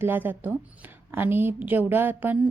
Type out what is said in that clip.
जातो आणि जेवढा आपण.